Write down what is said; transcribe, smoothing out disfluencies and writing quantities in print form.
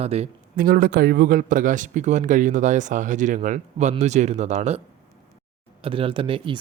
നിങ്ങളുടെ കഴിവുകൾ പ്രകാശിപ്പിക്കുവാൻ കഴിയുന്നതായ സാഹചര്യങ്ങൾ വന്നു ചേരുന്നതാണ്. അതിനാൽ തന്നെ ഈ